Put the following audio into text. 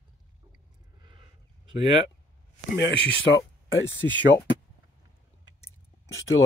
So yeah, my Etsy shop still.